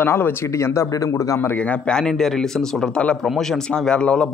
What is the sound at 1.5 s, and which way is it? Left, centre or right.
Speech, left.